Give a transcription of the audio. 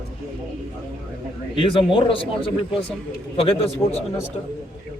He is a more responsible person. Forget the sports minister.